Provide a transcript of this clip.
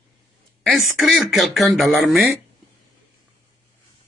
Inscrire quelqu'un dans l'armée.